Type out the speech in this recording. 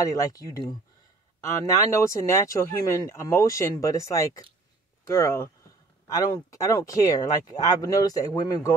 Like you do. Now I know it's a natural human emotion, but it's like, girl, I don't care. Like, I've noticed that women go